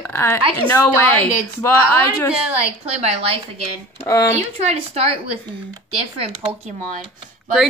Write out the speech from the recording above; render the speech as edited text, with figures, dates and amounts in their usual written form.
I just no way. But I just to like play my life again. I even tried to start with different Pokemon. But